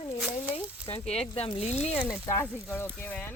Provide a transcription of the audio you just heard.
એ લઈ લઈ, કારણ કે એકદમ લીલી અને તાજી ગળો કહેવાય.